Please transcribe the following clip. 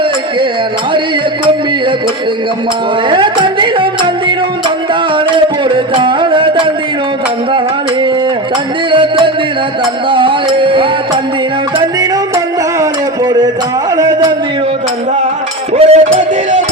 நாரிய கொம்பிய கொட்டுங்கம்மா. தந்தினம் தந்தினம் தந்தானே போடு தான தந்தினம் தந்தானே. தந்திர தந்திர தந்தானே. தந்தினம் தந்தினம் தந்தானே போடு தான தந்தினம் தந்தானே. ஒரு தந்திர.